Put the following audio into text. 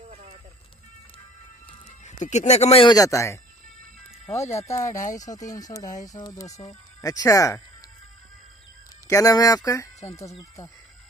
तो कितना कमाई हो जाता है? हो जाता है 250, 300, 250, 200। अच्छा, क्या नाम है आपका? संतोष गुप्ता।